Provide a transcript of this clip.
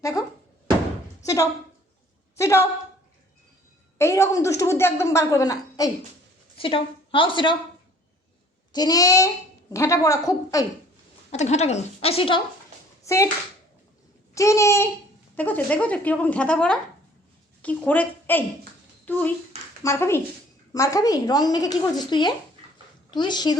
দেখো, সেটাও সেটাও এইরকম দুষ্টু বুদ্ধি একদম বার করবে না। এই সেটাও, হাও সেটাও চিনি ঘেঁটা পড়া খুব। এই এত ঘেঁটা কেন? এই সেটাও সেট চিনি। দেখেছো দেখেছো কীরকম ঘেঁটা পড়া কী করে? এই তুই মার খাবি, মার খাবি। রং মেখে কী করছিস তুই? তুই সিঁদুর।